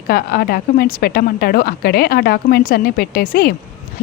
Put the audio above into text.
ఆ డాక్యుమెంట్స్ పెట్టమంటాడు. అక్కడే ఆ డాక్యుమెంట్స్ అన్నీ పెట్టేసి.